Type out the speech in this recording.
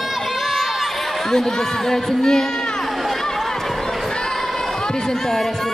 Лунда государственне. Prezentarea.